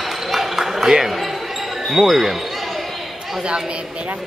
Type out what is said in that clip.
Bien, muy bien. O sea, me verás.